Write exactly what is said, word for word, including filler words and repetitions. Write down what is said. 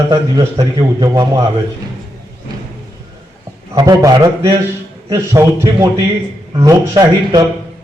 દિવસ તરીકે ઉજવવામાં આવે છે. આપણો ભારત દેશ એ સૌથી મોટી લોકશાહી તક.